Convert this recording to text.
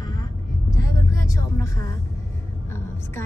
จะให้เพื่อนๆชมนะคะ สก